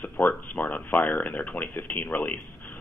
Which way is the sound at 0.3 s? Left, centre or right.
Left.